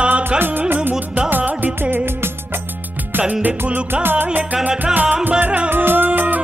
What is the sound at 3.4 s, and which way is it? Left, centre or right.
Music, right.